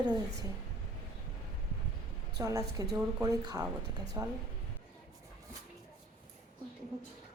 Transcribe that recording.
রয়েছে। চল আজকে জোর করে খাওয়াবো তোকে, চল।